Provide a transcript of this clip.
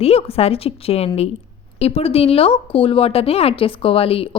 ఒకసారి చెక్ చేయండి. ఇప్పుడు దీనిలో కూల్ వాటర్ని యాడ్ చేసుకోవాలి.